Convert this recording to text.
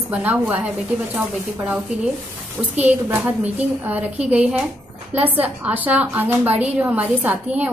बना हुआ है बेटी बचाओ बेटी पढ़ाओ के लिए, उसकी एक बृहद मीटिंग रखी गई है। प्लस आशा आंगनबाड़ी जो हमारे साथी हैं।